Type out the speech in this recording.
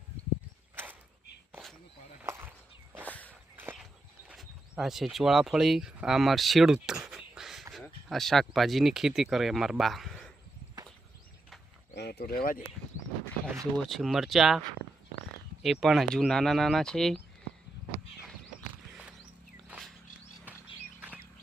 આ છે ચોળાફળી, આ અમાર શેડૂત. આ શાકભાજીની ખેતી કરે અમાર બા. તો રહેવા દે. આ જુઓ છે મરચા, એ પણ હજુ નાના નાના છે.